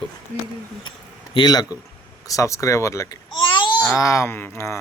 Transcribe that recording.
వీళ్ళకు సబ్స్క్రైబర్లకి.